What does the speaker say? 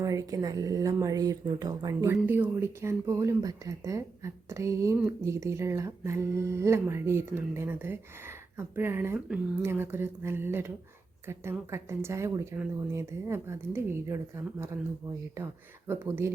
വഴിക്ക് നല്ല മഴയായിരുന്നു കേട്ടോ. വണ്ടി ഓടിക്കാൻ പോലും പറ്റാത്ത അത്രയും രീതിയിലുള്ള നല്ല മഴയായിരുന്നു ഉണ്ടായിരുന്നത്. അപ്പോഴാണ് ഞങ്ങൾക്കൊരു നല്ലൊരു കട്ടൻ ചായ കുടിക്കണം എന്ന് തോന്നിയത്. അപ്പോൾ അതിന്റെ വീഡിയോ എടുക്കാൻ മറന്നുപോയി കേട്ടോ. അപ്പോൾ പുതിയ.